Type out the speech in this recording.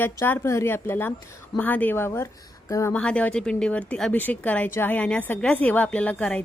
या 4 प्रहरी आपल्याला महादेवाच्या पिंडीवरती अभिषेक करायचा आहे आणि या सगळ्या सेवा आपल्याला करायच्या.